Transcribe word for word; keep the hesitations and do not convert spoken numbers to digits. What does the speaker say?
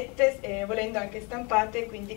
Eh, volendo anche stampate, quindi.